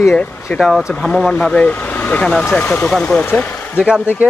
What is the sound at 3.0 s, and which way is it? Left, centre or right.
Speech, left.